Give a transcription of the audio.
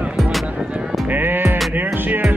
And here she is.